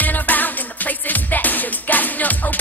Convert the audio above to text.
Around in the places that you got no.